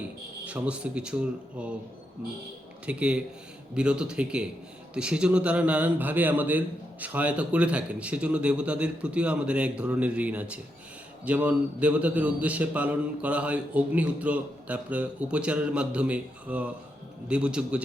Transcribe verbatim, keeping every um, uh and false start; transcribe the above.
সমস্ত কিছুর থেকে বিরত থেকে, তো সেজন্য তারা নানানভাবে আমাদের সহায়তা করে থাকেন। সেজন্য দেবতাদের প্রতিও আমাদের এক ধরনের ঋণ আছে। যেমন দেবতাদের উদ্দেশ্যে পালন করা হয় অগ্নিহোত্র, তারপরে উপচারের মাধ্যমে দেবযজ্ঞ।